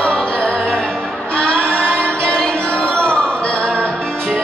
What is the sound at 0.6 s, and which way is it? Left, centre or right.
Music, centre.